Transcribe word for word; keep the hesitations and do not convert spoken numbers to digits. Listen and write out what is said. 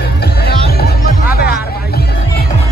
अबे यार भाई।